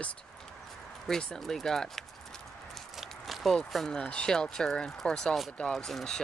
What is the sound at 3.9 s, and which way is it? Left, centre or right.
Speech, left.